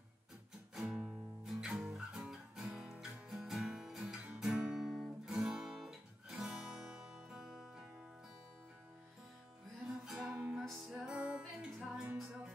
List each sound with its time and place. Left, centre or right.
0.7 s music: centre
4.0 s guitar: centre
6.3 s music: centre
9.8 s music: centre
11.1 s music: centre